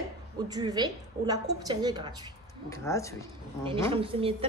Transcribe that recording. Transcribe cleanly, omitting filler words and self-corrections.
و duvet و la coupe حتى هي gratuite. Gratuit. يعني 500.